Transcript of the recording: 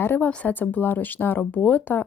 Дерева, все це була ручна робота.